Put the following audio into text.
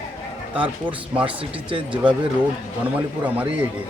তারপর স্মার্ট সিটিতে যেভাবে রোড, বনমালীপুর আমারই এরিয়া।